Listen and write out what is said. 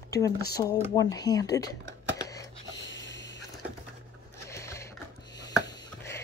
Doing this all one-handed.